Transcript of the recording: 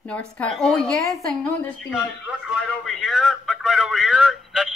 North Car. Oh yes, I know. There's You guys look right over here. Look right over here. That's